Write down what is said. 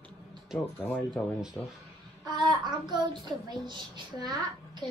Talk then, where are you going and stuff? I'm going to the racetrack.